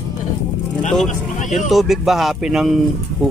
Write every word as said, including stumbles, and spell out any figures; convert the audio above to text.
Yung, tu- yung tubig ba happy ng